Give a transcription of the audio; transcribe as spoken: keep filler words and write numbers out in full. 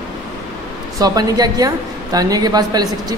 सो अपन ने क्या किया, तानिया के पास पहले सिक्सटी।